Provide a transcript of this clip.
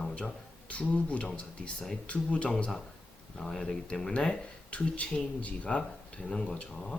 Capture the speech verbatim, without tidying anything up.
나오죠? to 부정사, decide to 부정사 나와야 되기 때문에 to change가 되는 거죠.